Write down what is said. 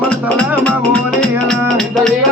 చల్లమామోలి.